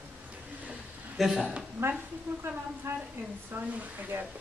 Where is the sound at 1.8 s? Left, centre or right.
Right.